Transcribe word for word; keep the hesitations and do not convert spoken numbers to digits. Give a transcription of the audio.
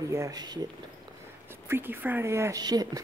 Ass shit. Freaky Friday ass shit.